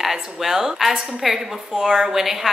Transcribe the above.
As well as compared to before when I